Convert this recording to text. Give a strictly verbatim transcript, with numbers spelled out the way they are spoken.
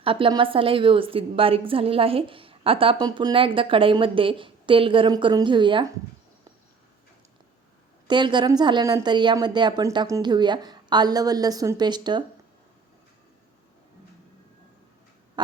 आपला मसालाही व्यवस्थित बारीक झालेला आहे. आता आपण पुन्हा एकदा कढईमध्ये तेल गरम करून घेऊया. तेल गरम झाल्यानंतर यामध्ये आपण टाकून घेऊया आलं व लसूण पेस्ट.